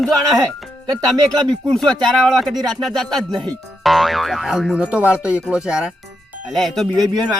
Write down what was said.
જાણે હે કે તમે એકલા બીકુણ છો, ચારા વાળા કદી રાતના જતા જ નહીં. હાલ હું નતો વાળતો એકલો ચારા. અલે, એ તો બીવે બીવે.